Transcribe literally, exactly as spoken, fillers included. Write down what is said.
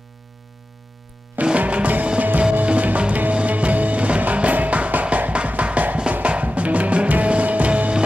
(no speech)